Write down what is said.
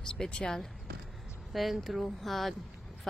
Special pentru a